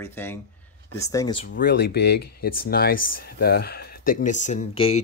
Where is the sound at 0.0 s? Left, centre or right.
Centre.